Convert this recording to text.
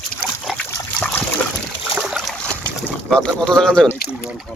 মাথা কত জায়গা যাবেন?